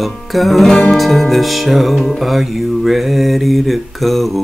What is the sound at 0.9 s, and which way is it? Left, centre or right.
Music, centre.